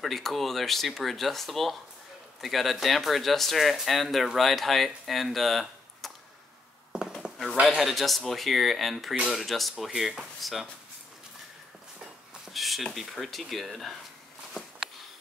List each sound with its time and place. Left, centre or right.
0.0 s speech: centre
6.9 s a sound: centre
7.6 s speech: centre
12.4 s speech: centre